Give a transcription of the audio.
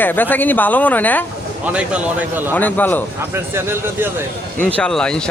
বেচা কিনি ভালো মনে হয় না? অনেক ভালো, অনেক ভালো। অনেক ভালো। আপনার চ্যানেলটা দেওয়া যায়। ইনশাল্লাহ।